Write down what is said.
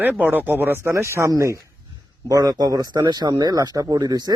বড় কবরস্থানের সামনেই, বড় কবরস্থানের সামনে লাশটা পড়ে রয়েছে।